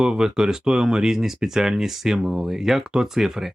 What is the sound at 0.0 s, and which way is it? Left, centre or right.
Speech, centre.